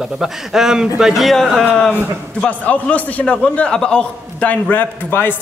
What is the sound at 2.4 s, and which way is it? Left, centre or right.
A man's voice, left.